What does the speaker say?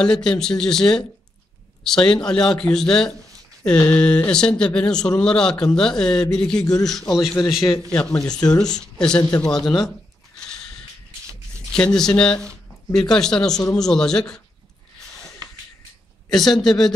Mahalle temsilcisi Sayın Ali Akyüz'de Esentepe'nin sorunları hakkında bir iki görüş alışverişi yapmak istiyoruz Esentepe adına. Kendisine birkaç tane sorumuz olacak. Esentepe'de